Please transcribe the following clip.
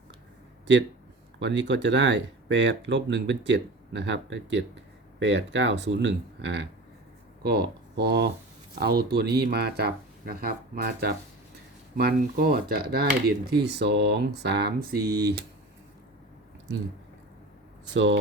7 วันนี้ก็จะได้8ลบ1เป็น7นะครับได้7 8 9 0 1ก็พอเอาตัวนี้มาจับนะครับมาจับ มันก็จะได้เด่นที่2 3 4 2